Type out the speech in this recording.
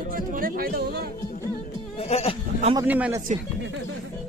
हम अपनी मेहनत से।